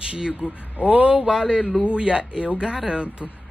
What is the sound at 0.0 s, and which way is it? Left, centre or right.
Speech, right.